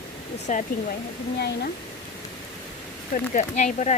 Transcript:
อุตส่าห์ทิ้งไว้ให้เพิ่นใหญ่นะ เพิ่นก็ใหญ่บ่ได้